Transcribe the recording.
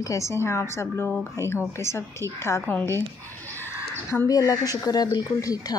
कैसे हैं आप सब लोग? I hope कि सब ठीक ठाक होंगे। हम भी अल्लाह का शुक्र है बिल्कुल ठीक ठाक।